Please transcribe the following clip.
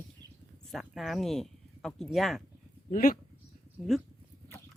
สระน้ำนี่ เอากินยาก ลึก ลึก